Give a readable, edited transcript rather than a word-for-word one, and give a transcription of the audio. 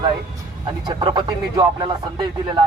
आहे आणि छत्रपतींनी जो आपल्याला संदेश दिलेला आहे.